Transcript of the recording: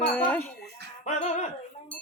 มามามา